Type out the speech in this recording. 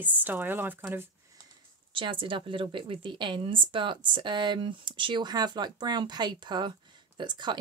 Style. I've kind of jazzed it up a little bit with the ends, but she'll have like brown paper that's cut.